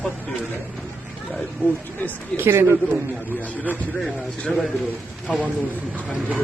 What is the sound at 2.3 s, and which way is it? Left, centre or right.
Speech, right.